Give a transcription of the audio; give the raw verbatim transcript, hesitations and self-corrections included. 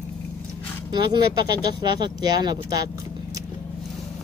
May pakagas rasa tiyan na butat.